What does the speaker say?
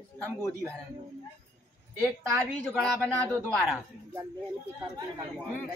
हम गोदी भरेंगे। एक ताबीज गड़ा बना दो दोबारा।